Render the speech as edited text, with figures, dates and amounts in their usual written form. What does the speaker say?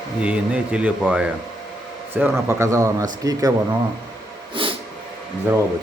І не тіліпає. Це вона показала, наскільки воно зробить.